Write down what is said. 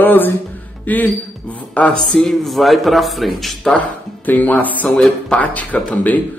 E assim vai para frente, tá? Tem uma ação hepática também.